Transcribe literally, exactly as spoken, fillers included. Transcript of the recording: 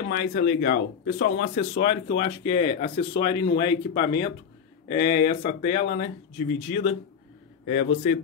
Mais é legal? Pessoal, um acessório que eu acho que é acessório e não é equipamento, é essa tela, né, dividida. É, você